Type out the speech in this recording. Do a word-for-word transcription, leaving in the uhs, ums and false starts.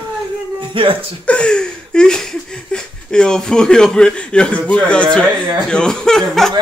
Yeah. Yo, yo, yo, yo, move down, yeah, yeah. Yo. Yeah, move.